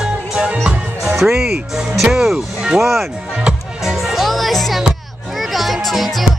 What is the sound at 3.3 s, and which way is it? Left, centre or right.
Music, centre.